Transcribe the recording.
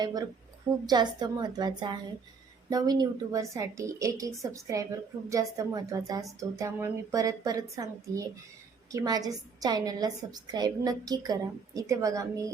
खूप जास्त महत्त्वाचा आहे. नवीन यूट्यूबरसाठी एक एक सबस्क्रायबर खूप जास्त महत्त्वाचा असतो. त्यामुळे मी परत परत सांगते की माझ्या चॅनलला सबस्क्राईब नक्की करा. इथे बघा, मी.